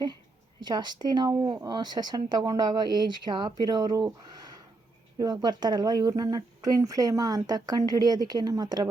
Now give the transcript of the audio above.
ಜಾಸ್ತಿ ನಾವು ಸೆಷನ್ ತಗೊಂಡಾಗ ಏಜ್ ಗ್ಯಾಪ್ ಇರೋರು ಇವಾಗ ಬರ್ತಾರಲ್ವ, ಇವ್ರು ನನ್ನ ಟ್ವಿನ್ ಫ್ಲೇಮಾ ಅಂತ ಕಂಡು ಹಿಡಿಯೋದಕ್ಕೆ ನಮ್ಮ ಹತ್ರ.